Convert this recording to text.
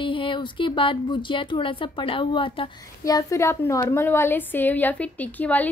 है। उसके बाद भुजिया थोड़ा सा पड़ा हुआ था, या फिर आप नॉर्मल वाले सेव या फिर तीखी वाली।